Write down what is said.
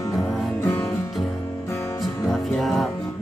Nalikyan, sinafya.